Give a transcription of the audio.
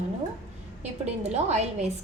ఇప్పుడు ఇందులో ఆయిల్.